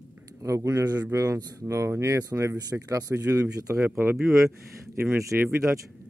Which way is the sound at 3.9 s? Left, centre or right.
Right.